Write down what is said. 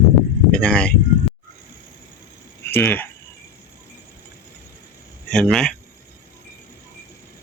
เป็นยังไง นี่ เห็นไหม